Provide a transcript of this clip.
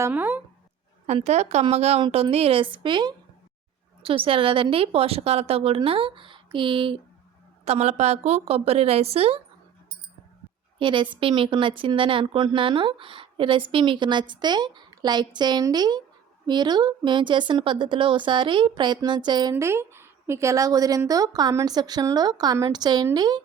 అంత కమ్మగా ఉంటుంది ఈ రెసిపీ. చూశారు కదండి, పోషకాలతో కూడిన ఈ తమలపాకు కొబ్బరి రైస్. ఈ రెసిపీ మీకు నచ్చిందని అనుకుంటున్నాను. ఈ రెసిపీ మీకు నచ్చితే లైక్ చేయండి. మీరు మేము చేసిన పద్ధతిలో ఒకసారి ప్రయత్నం చేయండి. మీకు ఎలా కుదిరిందో కామెంట్ సెక్షన్లో కామెంట్ చేయండి.